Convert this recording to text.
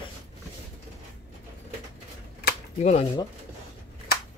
이건 아닌가?